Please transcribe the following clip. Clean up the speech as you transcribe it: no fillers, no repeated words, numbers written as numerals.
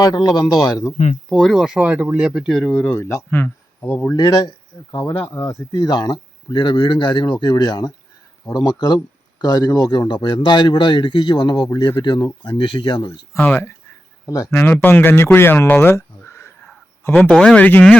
ആയിട്ടുള്ള ബന്ധമായിരുന്നു. ഇപ്പോൾ ഒരു വർഷമായിട്ട് പുള്ളിയെ പറ്റി ഒരു വിവരവും ഇല്ല. അപ്പോൾ പുള്ളിയുടെ കവല സിറ്റി ഇതാണ്. പുള്ളിയുടെ വീടും കാര്യങ്ങളും ഒക്കെ ഇവിടെയാണ്. അവിടെ മക്കളും കാര്യങ്ങളും ഒക്കെ ഉണ്ട്. അപ്പോൾ എന്തായാലും ഇവിടെ ഇടുക്കിക്ക് വന്നപ്പോൾ പുള്ളിയെ പറ്റി ഒന്ന് അന്വേഷിക്കാമെന്ന് വെച്ചു. അതെ. അല്ലേ? ഞങ്ങളിപ്പം കഞ്ഞിക്കുഴിയാണുള്ളത്. അപ്പം പോയ വഴിക്ക് ഇങ്ങനെ.